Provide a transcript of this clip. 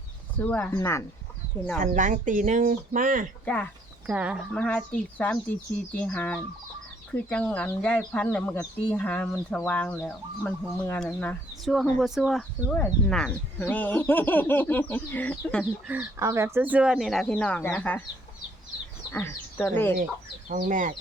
ซัว นั่นพี่น้อง คันหลังตี 1มา จ้ะ ค่ะ มาหาตี 3 ตี 4 ตี 5 คือจังอันยายพันธุ์เนี่ยมันก็ตี 5 มันสว่างแล้ว มันหูเมือนั่นนะ ซัวของบ่ซัว สวย นั่นนี่ เอาแบบซัวๆนี่แหละพี่น้องนะคะ อ่ะ ตัวเลข ของแม่